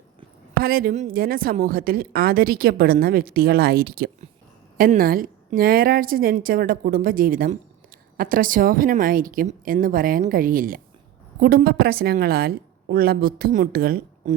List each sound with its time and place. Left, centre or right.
0.6 s a woman's voice: right